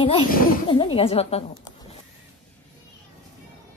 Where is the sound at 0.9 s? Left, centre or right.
Left.